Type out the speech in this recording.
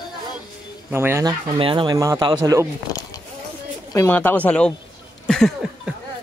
Mamaya na, may mga tao sa loob. May mga tao sa loob.